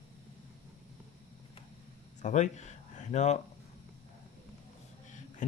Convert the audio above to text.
صافي. هنا.